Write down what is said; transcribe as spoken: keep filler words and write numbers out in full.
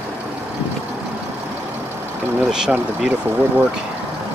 Get another shot of the beautiful woodwork.